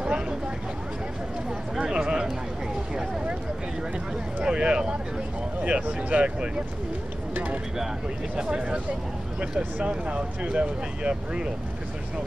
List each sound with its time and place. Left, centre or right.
0.0 s vehicle: right
1.8 s a sound: right
4.5 s a sound: right
5.6 s speech: right
8.5 s speech: right
9.8 s speech: right